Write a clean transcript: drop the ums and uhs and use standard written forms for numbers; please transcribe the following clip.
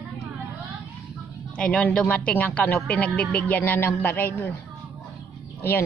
Ay, noong dumating ang kano, pinagbibigyan na ng baril. Yun.